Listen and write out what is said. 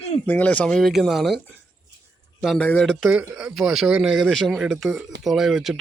നിങ്ങളെ സമീപിക്കുന്നതാണ്. ദാണ്ട ഇതെടുത്ത് ഇപ്പോൾ അശോകൻ ഏകദേശം എടുത്ത് തോളെ വെച്ചിട്ടുണ്ട്.